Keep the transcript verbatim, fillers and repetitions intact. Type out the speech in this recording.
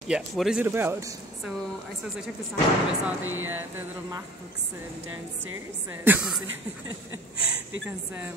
Yeah, what is it about? So I suppose I took this time when I saw the uh, the little map books um, downstairs uh, because, because um,